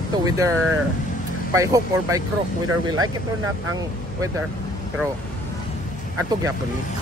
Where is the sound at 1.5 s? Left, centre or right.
Centre.